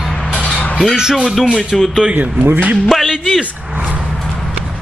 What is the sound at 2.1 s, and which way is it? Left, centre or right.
Speech, right.